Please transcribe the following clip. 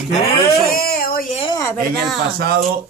Oye, en el pasado.